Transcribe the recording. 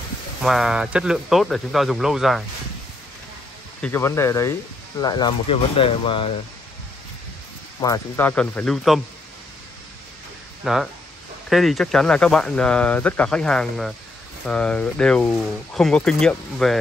mà chất lượng tốt để chúng ta dùng lâu dài. Thì cái vấn đề đấy lại là một cái vấn đề mà chúng ta cần phải lưu tâm. Đó. Thế thì chắc chắn là các bạn, tất cả khách hàng đều không có kinh nghiệm về.